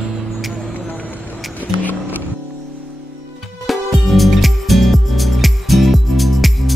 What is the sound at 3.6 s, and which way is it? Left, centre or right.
Music, centre.